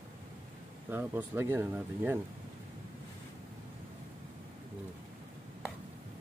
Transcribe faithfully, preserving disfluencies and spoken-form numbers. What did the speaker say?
Tapos lagyan na natin yan. Hmm.